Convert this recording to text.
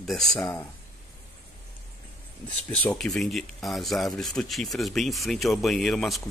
Desse pessoal que vende as árvores frutíferas bem em frente ao banheiro masculino.